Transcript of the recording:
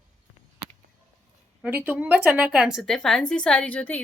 ನೋಡಿ, ತುಂಬ ಚೆನ್ನಾಗಿ ಕಾಣಿಸುತ್ತೆ ಫ್ಯಾನ್ಸಿ ಸ್ಯಾರಿ ಜೊತೆ.